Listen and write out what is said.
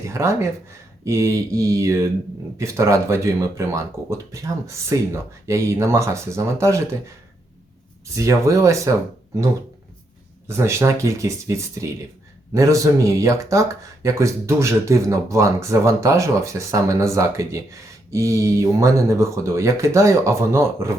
Грамів і 1,5-2 дюйми приманку. От прям сильно я її намагався завантажити. З'явилася, ну, значна кількість відстрілів. Не розумію, як так, якось дуже дивно бланк завантажувався саме на закиді, і у мене не виходило. Я кидаю, а воно рве.